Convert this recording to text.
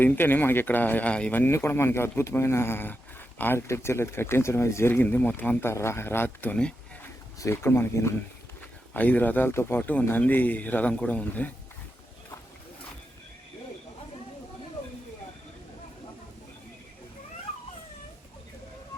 ఇంతేనే మనకి ఇక్కడ ఇవన్నీ కూడా మనకి అద్భుతమైన ఆర్కిటెక్చర్ అయితే కట్టించడం అయితే జరిగింది మొత్తం అంతా రాతితోనే. సో ఇక్కడ మనకి 5 రథాలతో పాటు నంది రథం కూడా ఉంది.